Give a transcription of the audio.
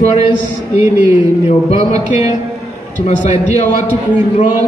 Insurance, hii ni Obamacare. Tunasaidia watu kuenroll.